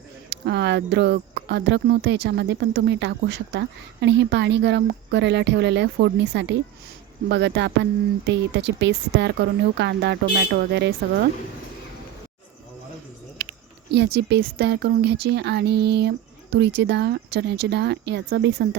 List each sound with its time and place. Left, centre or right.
0.3 s speech: right
13.4 s speech: right